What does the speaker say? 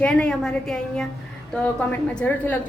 નહીં અમારે ત્યાં અહીંયા, તો કોમેન્ટમાં જરૂરથી લખજો.